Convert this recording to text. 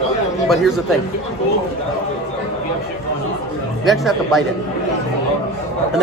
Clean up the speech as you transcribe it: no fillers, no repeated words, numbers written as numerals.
But here's the thing. You actually have to bite it. And